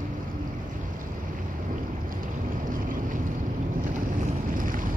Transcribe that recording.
(no speech)